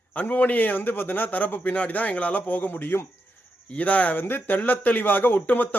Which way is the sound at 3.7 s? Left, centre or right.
Left.